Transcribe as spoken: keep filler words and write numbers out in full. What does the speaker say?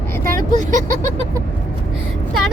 തണുപ്പ്.